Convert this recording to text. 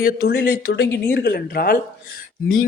தொழிலை தொடங்கினீர்கள் என்றால்.